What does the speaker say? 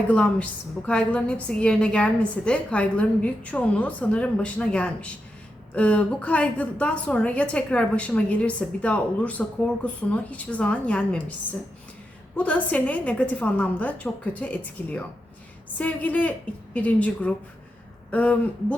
Kaygılanmışsın. Bu kaygıların hepsi yerine gelmese de kaygıların büyük çoğunluğu sanırım başına gelmiş. Bu kaygıdan sonra ya tekrar başıma gelirse, bir daha olursa korkusunu hiçbir zaman yenmemişsin. Bu da seni negatif anlamda çok kötü etkiliyor. Sevgili birinci grup, bu